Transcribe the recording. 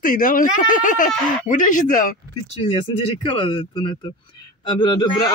Ty dál. Budeš tam. Ty činí, já jsem ti říkala, že to ne to. A byla dobrá.